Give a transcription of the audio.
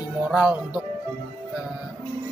Moral untuk.